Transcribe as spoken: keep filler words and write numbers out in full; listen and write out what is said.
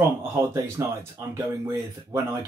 From A Hard Day's Night, I'm going with When I